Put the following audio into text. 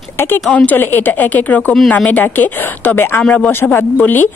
এক এক অঞ্চলে এটা এক এক রকম নামে ডাকে, তবে আমরা বসা ভাত বলি।